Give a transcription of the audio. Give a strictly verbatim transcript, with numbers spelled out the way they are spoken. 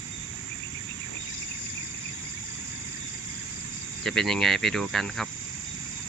จะเป็นยังไงไปดูกันครับ